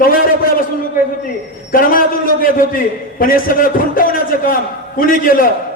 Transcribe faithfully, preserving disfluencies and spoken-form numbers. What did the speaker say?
कवळ्या लोक येत होती, करमाळ्यातून लोक येत होती, पण हे सगळं खुंटवण्याचं काम कुणी केलं?